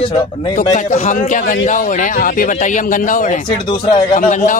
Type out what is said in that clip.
नहीं, तो हम क्या गंदा हो रहे हैं? आप ही बताइए, हम गंदा हो रहे हैं? सीट दूसरा आएगा। हम गंदा।